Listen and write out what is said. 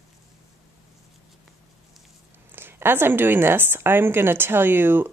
As I'm doing this, I'm going to tell you